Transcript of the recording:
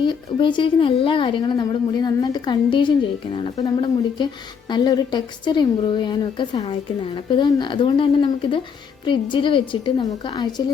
ഈ ഉപയോഗിച്ചിരിക്കുന്ന എല്ലാ കാര്യങ്ങളും നമ്മുടെ മുടി നന്നായിട്ട് കണ്ടീഷൻ ചെയ്യിക്കുന്നതാണ്. അപ്പോൾ നമ്മുടെ മുടിക്ക് നല്ലൊരു ടെക്സ്ചർ ഇമ്പ്രൂവ് ചെയ്യാനൊക്കെ സഹായിക്കുന്നതാണ്. അപ്പോൾ അതുകൊണ്ട് തന്നെ നമുക്കിത് ഫ്രിഡ്ജിൽ വെച്ചിട്ട് നമുക്ക് ആഴ്ചയിൽ